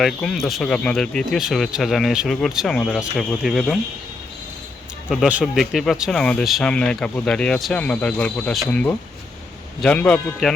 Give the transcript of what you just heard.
আলাইকুম দর্শক, আপনাদের প্রীতি ও শুভেচ্ছা জানিয়ে শুরু করছি আমাদের আজকের প্রতিবেদন। তো দর্শক দেখতেই পাচ্ছেন আমাদের সামনে এক আপু দাঁড়িয়ে আছে, আমরা তার গল্পটা শুনবো, জানবো আপু কেন।